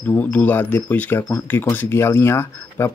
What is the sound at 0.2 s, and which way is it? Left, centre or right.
Speech, left.